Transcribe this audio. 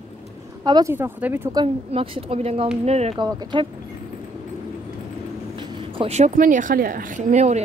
აბა თვითონ ხვდებით უკვე მაგ სიტყვებიდან გამომდინარე რა გავაკეთებ. ხო, შევქმენი ახალი არხი, მეორე.